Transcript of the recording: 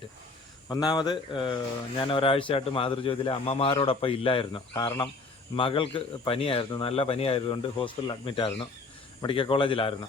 ഒന്നാമത് ഞാൻ ഒരാഴ്ചയായിട്ട് മാതൃജ്യോതിയിലെ അമ്മമാരോടൊപ്പം ഇല്ലായിരുന്നു. കാരണം മകൾക്ക് പനിയായിരുന്നു, നല്ല പനിയായതുകൊണ്ട് ഹോസ്പിറ്റലിൽ അഡ്മിറ്റായിരുന്നു, മെഡിക്കൽ കോളേജിലായിരുന്നു.